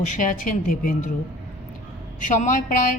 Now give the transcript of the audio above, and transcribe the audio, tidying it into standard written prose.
বসে আছেন দেবেন্দ্র। সময় প্রায়।